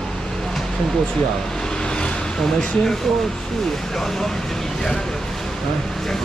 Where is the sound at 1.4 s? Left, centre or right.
Centre.